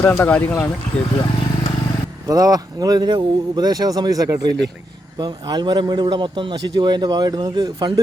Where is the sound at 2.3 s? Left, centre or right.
Right.